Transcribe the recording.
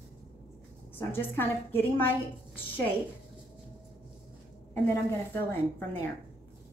So I'm just kind of getting my shape, and then I'm gonna fill in from there.